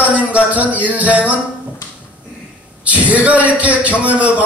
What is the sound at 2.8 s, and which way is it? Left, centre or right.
A man's voice, centre.